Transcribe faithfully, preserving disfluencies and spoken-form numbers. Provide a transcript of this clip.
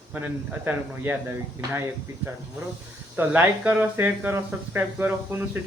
મને અચાનક યાદ આવી કે નાયક પિક્ચર, બરોબર? તો લાઈક કરો, શેર કરો, સબસ્ક્રાઈબ કરો. પુનઃ.